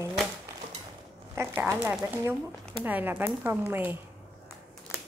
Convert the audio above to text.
Nha. Tất cả là bánh nhúng, cái này là bánh không mè.